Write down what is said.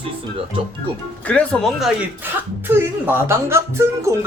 수 있습니다. 조금. 그래서 뭔가 이 탁 트인 마당 같은 공간.